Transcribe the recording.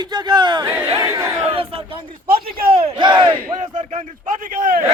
జగన్! వైఎస్ఆర్ కాంగ్రెస్ పార్టీకి, వైఎస్ఆర్ కాంగ్రెస్ పార్టీకి.